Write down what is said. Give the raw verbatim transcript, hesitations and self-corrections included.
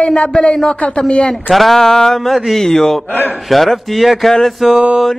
Belay noo kaltamiyeene. Karaamadiyo sharaftiyo kalsooni.